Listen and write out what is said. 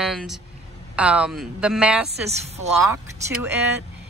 And the masses flock to it.